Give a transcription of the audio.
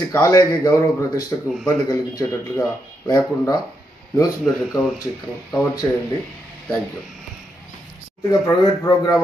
College గౌరవ ప్రతిష్టకు ఇబ్బంది కలిగించేటట్లుగా లేకుండా న్యూస్ మీరు కవర్ చేయండి. Thank you. పూర్తిగా ప్రైవేట్ ప్రోగ్రామ్.